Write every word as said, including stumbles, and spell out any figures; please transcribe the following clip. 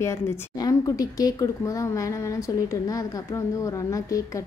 இருந்துச்சு. சாம் குட்டி கேக் கொடுக்கும்போது அவன் வேணாம் வேணாம்னு சொல்லிட்டு இருந்தான். அதுக்கப்புறம் வந்து ஒரு அண்ணா கேக் கட்.